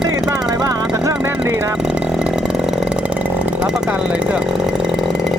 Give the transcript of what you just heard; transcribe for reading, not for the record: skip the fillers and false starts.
ตีดบ้างอะไรบ้างนะแต่เครื่องแน่นดีนะครับ รับประกันเลยเครื่อง